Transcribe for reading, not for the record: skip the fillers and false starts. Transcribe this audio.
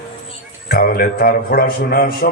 তাহলে তার পড়াশোনা।